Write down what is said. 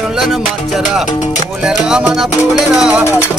మార్చరా పూలెరా మన పూలెరా.